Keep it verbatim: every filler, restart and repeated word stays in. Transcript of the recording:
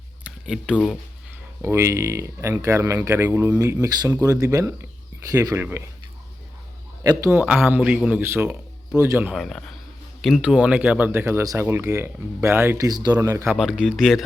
একটু ওই অ্যাঙ্কার ম্যাঙ্কার এগুলো মিক্সন করে দিবেন, খেয়ে ফেলবে। এত আহামরি কোনো কিছু প্রয়োজন হয় না। কিন্তু অনেকে আবার দেখা যায় ছাগলকে ভ্যারাইটিস ধরনের খাবার দিয়ে।